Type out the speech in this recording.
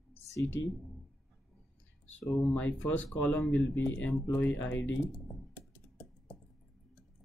City. So my first column will be employee ID.